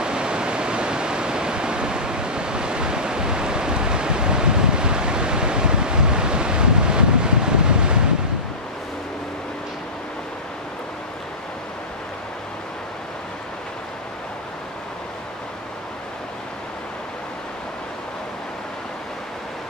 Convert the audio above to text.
(no speech)